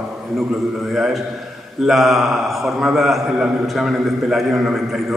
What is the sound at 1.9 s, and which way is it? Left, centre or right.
A man's voice, centre.